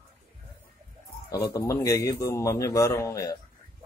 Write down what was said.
Kalau temen kayak gitu, mamnya bareng ya.